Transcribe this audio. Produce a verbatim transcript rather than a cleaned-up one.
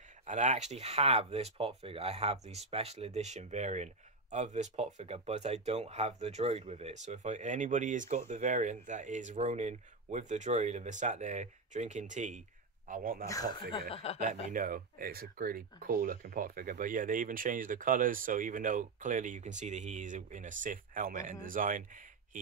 And I actually have this pop figure. I have the special edition variant of this pop figure, but I don't have the droid with it. So if I, anybody has got the variant that is Ronin with the droid and they're sat there drinking tea, I want that pop figure. Let me know. It's a really cool looking pop figure. But yeah, they even changed the colors. So even though clearly you can see that he is in a Sith helmet and Mm-hmm. design,